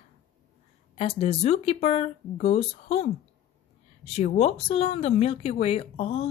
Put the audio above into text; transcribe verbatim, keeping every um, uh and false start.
As the zookeeper goes home, she walks along the Milky Way all.